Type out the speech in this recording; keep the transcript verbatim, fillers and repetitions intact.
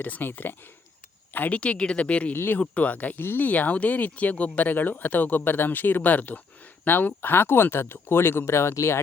ಸ್ನೇಹಿತರೆ, ಅಡಿಕೆ ಗಿಡದ ಬೇರು ಇಲ್ಲಿ ಹುಟ್ಟುವಾಗ ಇಲ್ಲಿ ಯಾವುದೇ ರೀತಿಯ ಗೊಬ್ಬರಗಳು ಅಥವಾ ಗೊಬ್ಬರದ ಅಂಶ ಇರಬಾರ್ದು. ನಾವು ಹಾಕುವಂಥದ್ದು ಕೋಳಿ ಗೊಬ್ಬರವಾಗಲಿ.